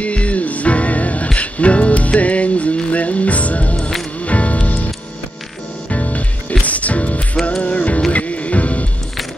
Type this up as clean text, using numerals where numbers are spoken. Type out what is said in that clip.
Is there no things and then some? It's too far away.